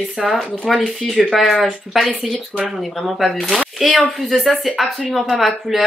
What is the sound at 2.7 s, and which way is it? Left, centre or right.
Speech, centre.